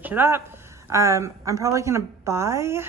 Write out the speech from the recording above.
It up. I'm probably gonna buy